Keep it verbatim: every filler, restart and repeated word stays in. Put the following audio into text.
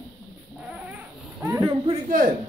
You're doing pretty good.